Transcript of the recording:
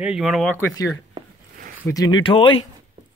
Here, you want to walk with your new toy?